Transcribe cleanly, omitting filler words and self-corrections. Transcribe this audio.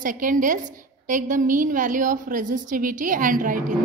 Second is take the mean value of resistivity and write in.